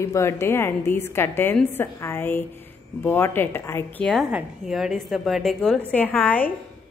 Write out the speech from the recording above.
Birthday, and these curtains I bought at IKEA, and here is the birthday girl. Say hi.